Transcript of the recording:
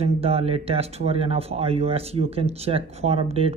The latest version of iOS, you can check for update.